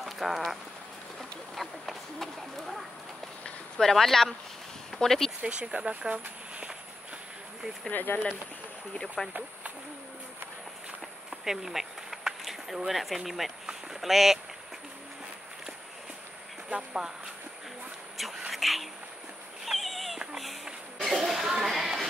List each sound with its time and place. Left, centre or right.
0.0 s speech: centre
5.4 s speech: right
7.9 s speech: left
9.2 s speech: centre
11.2 s insect: centre
12.7 s speech: centre
18.1 s insect: centre
18.5 s vehicle: centre
19.6 s cat: centre
20.3 s a sound: centre